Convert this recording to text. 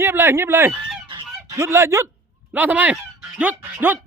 งียบเลยเงียบเลย หยุดเลยหยุดรอทำไมหยุดหยุด